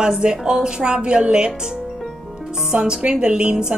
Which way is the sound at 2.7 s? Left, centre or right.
Right.